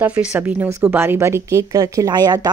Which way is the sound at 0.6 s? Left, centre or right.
Right.